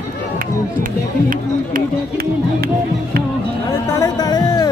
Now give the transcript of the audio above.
ତାଳି, ତାଳି, ତାଳି।